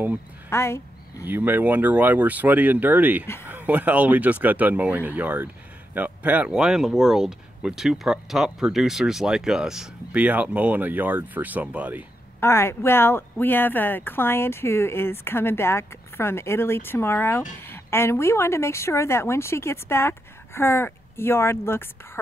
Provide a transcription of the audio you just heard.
Hi. You may wonder why we're sweaty and dirty. Well, we just got done mowing a yard. Now, Pat, why in the world would two top producers like us be out mowing a yard for somebody? All right, well, we have a client who is coming back from Italy tomorrow, and we want to make sure that when she gets back, her yard looks